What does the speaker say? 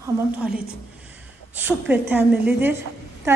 Hamam tualet super təmirlidir.